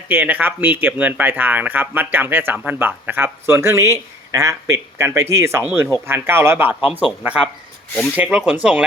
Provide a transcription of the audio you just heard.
เจนนะครับ มีเก็บเงินปลายทางนะครับ มัดจำแค่ 3,000 บาทนะครับ ส่วนเครื่องนี้นะฮะปิดกันไปที่ 26,900 บาทพร้อมส่งนะครับ ผมเช็ครถขนส่งแล้ว